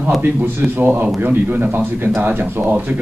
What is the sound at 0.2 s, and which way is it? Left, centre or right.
Speech, right.